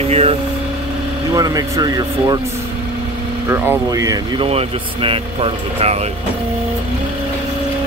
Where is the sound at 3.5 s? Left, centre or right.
Centre.